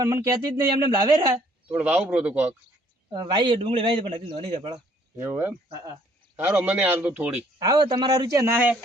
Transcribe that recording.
મને કહેતી જ નહીં, એમને એમ લાવે રે. થોડું વાવ પ્રો તો કોક. વાઈ ડુંગળી વાઈ પણ હતી નોની રે ભળો. એવું એમ? હા. હારો, મને હાલ તો થોડી. આવો, તમારા રૂચે ના હે.